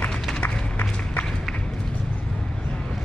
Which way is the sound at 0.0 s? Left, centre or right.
Left.